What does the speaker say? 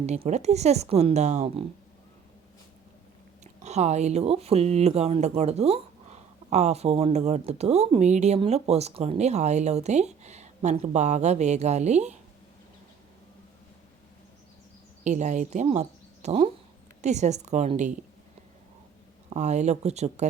కూడా తీసేసుకుందాం. ఆయిల్ ఫుల్గా ఉండకూడదు, హాఫ్ ఉండకూడదు, మీడియంలో పోసుకోండి. ఆయిల్ అయితే మనకు బాగా వేగాలి. ఇలా అయితే మొత్తం తీసేసుకోండి. ఆయిల్ ఒక చుక్క.